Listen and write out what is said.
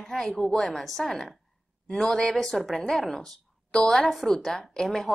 Y jugo de manzana. No debe sorprendernos. Toda la fruta es mejor.